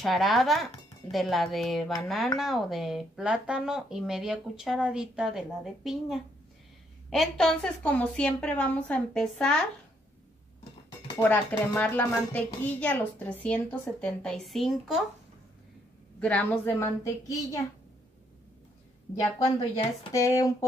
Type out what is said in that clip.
Cucharada de la de banana o de plátano y media cucharadita de la de piña. Entonces, como siempre, vamos a empezar por acremar la mantequilla, los 375 gramos de mantequilla. Ya cuando ya esté un poco